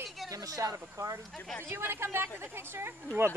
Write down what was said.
Give him a shot of Bacardi. Okay. Did you want to come back to the picture? Well,